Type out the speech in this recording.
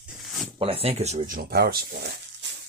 What I think is original power supply.